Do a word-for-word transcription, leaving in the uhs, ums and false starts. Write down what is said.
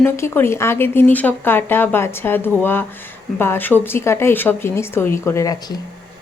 কী করি, আগের দিনই সব কাটা বাছা ধোয়া বা সবজি কাটা এসব জিনিস তৈরি করে রাখি।